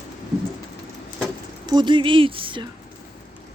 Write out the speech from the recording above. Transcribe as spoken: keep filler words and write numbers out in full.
Подивіться.